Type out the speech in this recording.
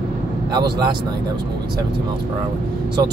That was last night. That was moving 17 miles per hour. So.